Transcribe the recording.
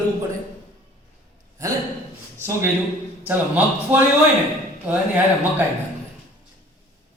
પડે, હે ને? શું કીધું? ચાલો, મગફળી હોય ને તો એની હારે મકાઈ નાખે.